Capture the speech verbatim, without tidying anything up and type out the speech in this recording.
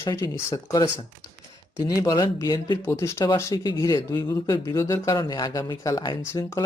বিষয়টি নিশ্চিত করেছেন। তিনি বলেন, বিএনপির প্রতিষ্ঠাবার্ষিকী ঘিরে দুই গ্রুপের বিরোধের কারণে আগামীকাল আইনশৃঙ্খলা।